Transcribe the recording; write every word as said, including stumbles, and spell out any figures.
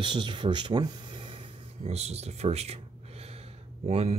This is the first one. This is the first one.